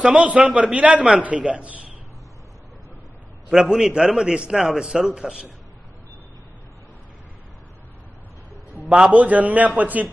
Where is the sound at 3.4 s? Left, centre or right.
Centre.